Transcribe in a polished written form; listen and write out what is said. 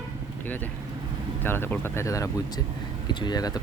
ঠিক আছে, যারা কলকাতায় আছে তারা বুঝছে, কিছু জায়গা তো।